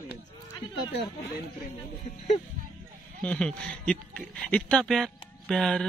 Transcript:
इतना प्यार, इतना प्यार प्यार.